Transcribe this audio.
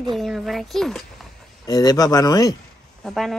Tenemos por aquí. Es de Papá Noel. Papá Noel.